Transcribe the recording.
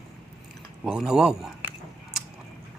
Wow na wow.